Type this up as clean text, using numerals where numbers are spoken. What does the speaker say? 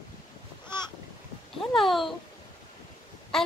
Hello.